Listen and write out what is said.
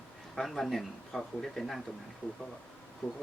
เพราะฉะนั้นวันหนึ่งพอครูได้ไปนั่งตรงนั้นครูก็